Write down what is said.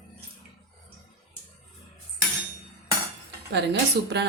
பாருங்கள், சூப்பராக.